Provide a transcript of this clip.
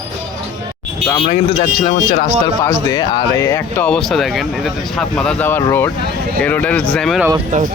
তো আমরা কিন্তু যাচ্ছিলাম হচ্ছে রাস্তার পাশ দিয়ে, আর এই একটা অবস্থা দেখেন, এটা হচ্ছে সাতমাথা যাওয়ার রোড, এই রোডের জ্যামের অবস্থা।